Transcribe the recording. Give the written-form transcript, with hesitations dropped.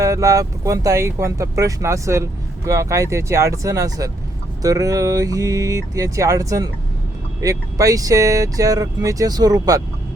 कोणताही कोणता प्रश्न असेल किंवा काय त्याची अडचण असेल तर ही त्याची अडचण एक पैशाच्या रकमेच्या स्वरूपात.